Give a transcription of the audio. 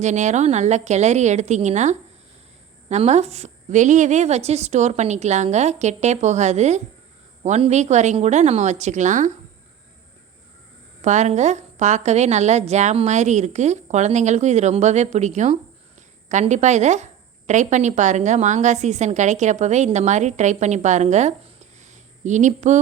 கொஞ்சம் நேரம் நல்லா கிளறி எடுத்திங்கன்னா நம்ம வெளியவே வச்சு ஸ்டோர் பண்ணிக்கலாங்க, கெட்டே போகாது. 1 வீக் வரையும் கூட நம்ம வச்சுக்கலாம். பாருங்கள், பார்க்கவே நல்லா ஜாம் மாதிரி இருக்குது. குழந்தைங்களுக்கும் இது ரொம்பவே பிடிக்கும். கண்டிப்பாக இதை ட்ரை பண்ணி பாருங்கள். மாங்காய் சீசன் கிடைக்கிறப்பவே இந்த மாதிரி ட்ரை பண்ணி பாருங்கள். இனிப்பு.